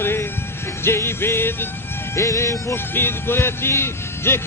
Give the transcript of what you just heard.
যেই বেদ এনে উপস্থিত করেছি। যে।